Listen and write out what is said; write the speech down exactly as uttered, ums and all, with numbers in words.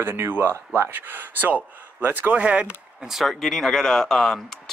The new uh, latch. So let's go ahead and start getting, I got a um,